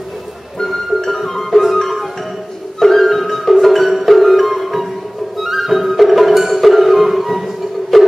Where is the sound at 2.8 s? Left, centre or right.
Centre.